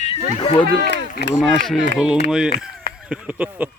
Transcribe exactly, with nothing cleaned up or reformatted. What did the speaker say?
Підходимо до нашої головної.